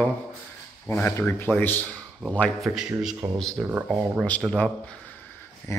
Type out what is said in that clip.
We're gonna have to replace the light fixtures because they're all rusted up.